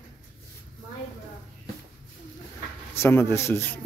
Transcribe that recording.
Some of this is